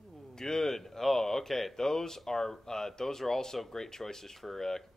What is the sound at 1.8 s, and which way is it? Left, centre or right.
Speech, centre.